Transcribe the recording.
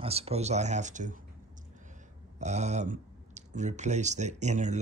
I suppose I have to replace the inner